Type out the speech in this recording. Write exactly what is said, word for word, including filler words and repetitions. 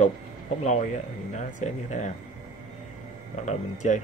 Bốc lôi á, thì nó sẽ như thế nào. Bắt đầu mình chơi.